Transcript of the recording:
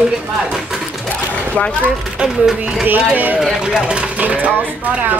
Watching a movie, David, it's all spelled out.